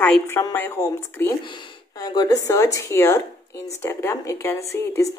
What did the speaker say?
Hide from my home screen. I'm going to search here Instagram. You can see it is.